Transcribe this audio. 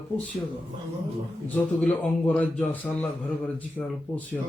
পৌঁছিয়ে দাও। যতগুলো অঙ্গরাজ্য আছে আল্লাহ ঘরে ঘরে জিকির আল্লাহ পৌঁছিয়ে।